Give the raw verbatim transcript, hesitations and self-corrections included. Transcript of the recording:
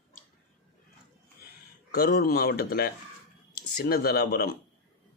கரூர் மாவட்டத்தில் சின்னதாராபுரம்.